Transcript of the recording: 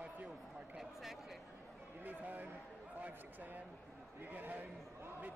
Fuel for my car. Exactly. You leave home 5, 6 a.m. You get home.